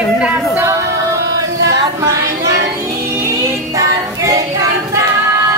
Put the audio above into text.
Estas son las mañanitas que cantaba.